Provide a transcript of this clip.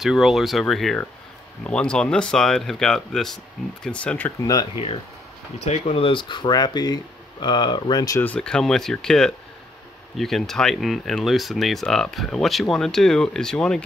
Two rollers over here. And the ones on this side have got this concentric nut here. You take one of those crappy wrenches that come with your kit, you can tighten and loosen these up. And what you want to do is you want to